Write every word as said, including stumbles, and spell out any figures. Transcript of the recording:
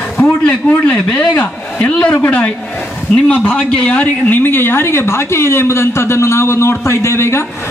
ಕೂಡ್ಲೆ ಕೂಡ್ಲೆ ಬೇಗ ಎಲ್ಲರೂ ಕೂಡ ನಿಮ್ಮ ಭಾಗ್ಯ ಯಾರಿಗೆ, ನಿಮಗೆ ಯಾರಿಗೆ ಭಾಗ್ಯ ಇದೆ ಎಂಬುದಂಥದ್ದನ್ನು ನಾವು ನೋಡ್ತಾ ಇದ್ದೇವೆ ಈಗ.